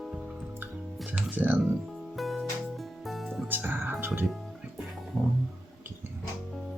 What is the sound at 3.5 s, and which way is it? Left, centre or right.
Music, right.